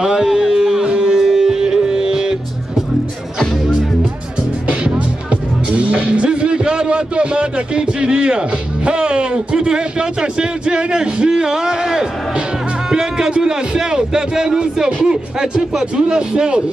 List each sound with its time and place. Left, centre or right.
0.0 s music: centre
1.2 s music: centre
4.6 s a man's voice: right